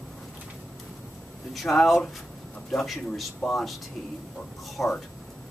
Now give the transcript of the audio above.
The Child Abduction Response Team, or CART,